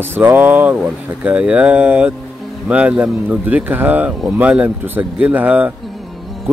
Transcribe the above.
الأسرار والحكايات ما لم ندركها وما لم تسجلها.